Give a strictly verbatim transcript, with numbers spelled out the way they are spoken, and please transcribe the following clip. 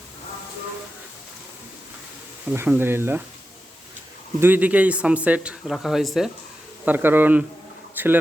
আলহামদুলিল্লাহ, দুই দিকেই সানসেট রাখা হয়েছে, তার কারণ ছেলে।